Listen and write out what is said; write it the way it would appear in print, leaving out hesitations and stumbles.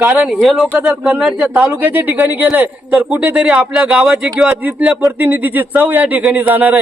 कारण हे लोक जर कन्नडच्या तालुक्याच्या ठिकाणी गेले तर कुठेतरी आपल्या गावाची किंवा तिथल्या प्रतिनिधीची चव या ठिकाणी जाणार आहे.